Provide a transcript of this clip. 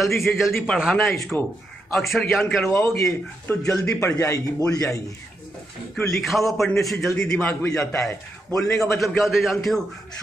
जल्दी से जल्दी पढ़ाना है इसको, अक्षर ज्ञान करवाओगे तो जल्दी पढ़ जाएगी, बोल जाएगी। क्यों? लिखा हुआ पढ़ने से जल्दी दिमाग में जाता है। बोलने का मतलब क्या होता है जानते हो?